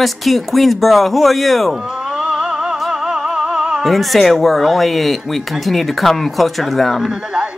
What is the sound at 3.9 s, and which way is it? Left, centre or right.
Speech, centre.